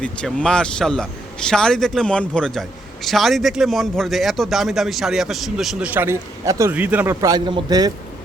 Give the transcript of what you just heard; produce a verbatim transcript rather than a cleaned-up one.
দিচ্ছে। মাশাল্লাহ, শাড়ি দেখলে মন ভরে যায়, শাড়ি দেখলে মন ভরে যায়। এত দামি দামি শাড়ি, এত সুন্দর সুন্দর শাড়ি, এত রিজনেবল প্রাইসের মধ্যে।